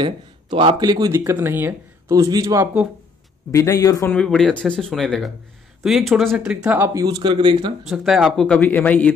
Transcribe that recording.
तो आपके लिए कोई दिक्कत नहीं है। तो उस बीच में आपको बिना ईयरफोन में भी बड़े अच्छे से सुनाई देगा। तो ये एक छोटा सा ट्रिक था, आप यूज करके देखना। हो सकता है आपको कभी MI।